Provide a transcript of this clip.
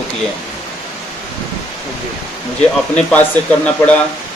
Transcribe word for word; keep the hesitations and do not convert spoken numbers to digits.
किए। मुझे अपने पास से करना पड़ा।